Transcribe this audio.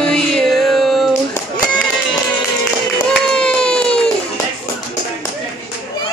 You.